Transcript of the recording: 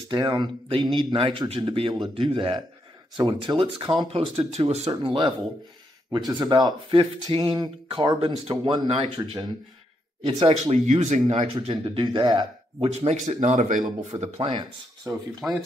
Down, they need nitrogen to be able to do that. So until it's composted to a certain level, which is about 15 carbons to 1 nitrogen, it's actually using nitrogen to do that, which makes it not available for the plants. So if you plant